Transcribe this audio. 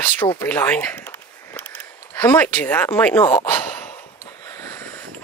Strawberry line. I might do that, I might not.